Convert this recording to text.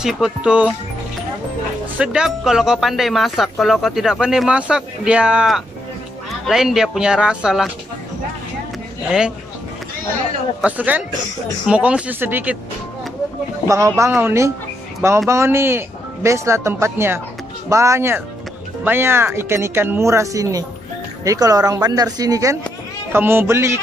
Siput tu sedap kalau kau pandai masak. Kalau kau tidak pandai masak, dia lain dia punya rasa lah. Lepas tu kan, mau kongsi sedikit Bangau-Bangau ni. Bangau-Bangau ni best lah tempatnya. Banyak, banyak ikan-ikan murah sini. Jadi kalau orang bandar sini kan, kamu beli.